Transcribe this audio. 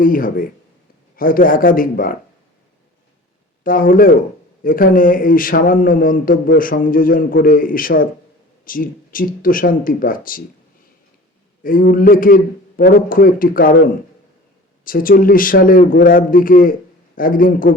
হবে, হয়তো একাধিকবার। তাহলেও এখানে এই সামান্য মন্তব্য সংযোজন করে ঈষৎ চিত্তশান্তি পাচ্ছি। এই উল্লেখের পরোক্ষ একটি কারণ, 46 সালের গোড়ার দিকে একদিন।